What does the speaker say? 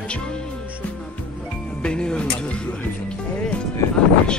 Beni öldür öyle. Evet.